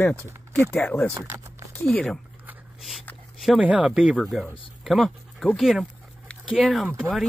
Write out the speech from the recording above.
Spencer, get that lizard. Get him. Show me how a beaver goes. Come on, go get him. Get him, buddy.